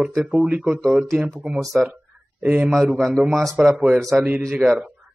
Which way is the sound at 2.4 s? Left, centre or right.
Centre.